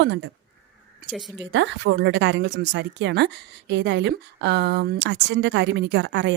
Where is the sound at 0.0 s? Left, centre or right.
Right.